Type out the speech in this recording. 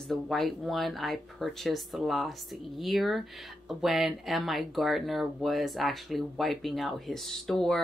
The white one I purchased last year when MIgardener was actually wiping out his store.